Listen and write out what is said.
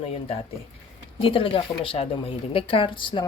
Na yun dati. Hindi talaga ako masyadong mahilig. Nag-carrots lang.